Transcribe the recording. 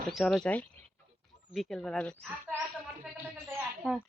তো চলো যাই, বিকেলবেলা যাচ্ছি। হ্যাঁ।